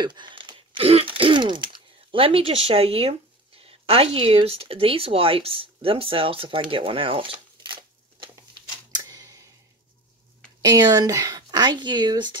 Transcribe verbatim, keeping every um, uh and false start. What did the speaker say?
Let me just show you. I used these wipes themselves, if I can get one out. And I used